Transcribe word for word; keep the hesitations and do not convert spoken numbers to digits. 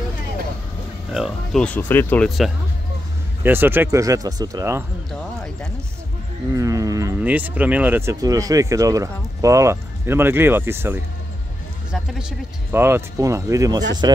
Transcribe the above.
Evo, tu su fritulice. Jel se očekuje žetva sutra, a? Da, i danas. Mm, nisi promijenila recepturu, još uvijek je dobro. Hvala. Idemo li gljiva kiseli? Za tebe će biti. Hvala ti puno, vidimo se sretno.